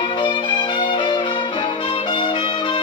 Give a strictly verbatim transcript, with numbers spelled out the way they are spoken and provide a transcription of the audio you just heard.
(no speech)